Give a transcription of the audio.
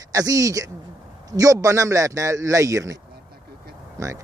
Ez így jobban nem lehetne leírni. Meg.